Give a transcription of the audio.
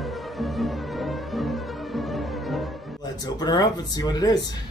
Let's open her up and see what it is.